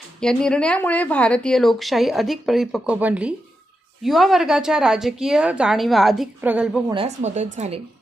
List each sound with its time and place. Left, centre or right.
0.2 s a woman's voice: centre
6.9 s speech: right